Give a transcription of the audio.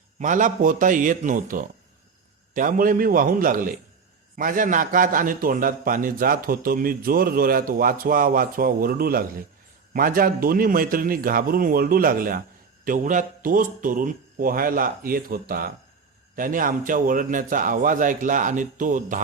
मला पोहता येत नव्हतं, त्यामुळे मी वाहून लागले. माझ्या नाकात आणि तोंडात पाणी जात होतं. मी जोरजोरात वाचवा वाचवा ओरडू लागले. माझ्या दोन्ही मैत्रिणी घाबरून ओरडू लागल्या. तेवढ्यात तोच तरुण पोहायला येत होता. त्याने आमच्या ओरडण्याचा आवाज ऐकला आणि तो.